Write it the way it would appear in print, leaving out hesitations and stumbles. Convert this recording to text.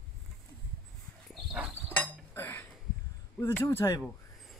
With a tool table.